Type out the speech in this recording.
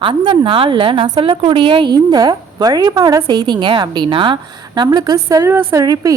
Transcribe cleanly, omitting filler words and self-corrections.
அந்த நாளில் நான் சொல்லக்கூடிய இந்த வழிபாடை செய்தீங்க அப்படின்னா நம்மளுக்கு செல்வ செழிப்பு.